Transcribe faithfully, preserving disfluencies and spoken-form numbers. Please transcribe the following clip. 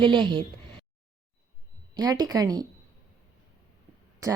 आहेत. या ठिकाणी.